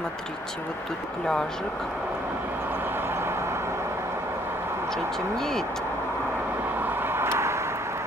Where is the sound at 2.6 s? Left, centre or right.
Right.